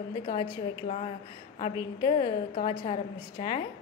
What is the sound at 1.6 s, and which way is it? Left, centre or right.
A woman's voice, centre.